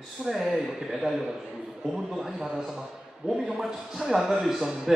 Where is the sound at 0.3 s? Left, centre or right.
Centre.